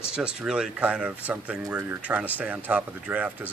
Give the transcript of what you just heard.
It's just really kind of something where you're trying to stay on top of the draft as